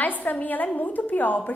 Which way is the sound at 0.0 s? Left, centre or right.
Left.